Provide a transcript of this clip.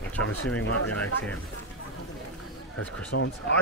Which I'm assuming might be an ATM. Has croissants.